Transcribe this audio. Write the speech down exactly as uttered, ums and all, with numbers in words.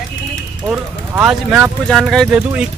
और आज मैं आपको जानकारी दे दूं।